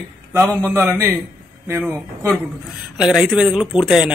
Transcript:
లాభం పొందాలని నేను కోరుకుంటున్నాను. అలాగే రైతు వేదికలు పూర్తయిన.